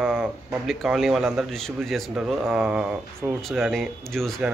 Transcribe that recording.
Public colony వాళ్ళందరూ distribute చేస్తుంటారు. Fruits కానీ జ్యూస్ కానీ.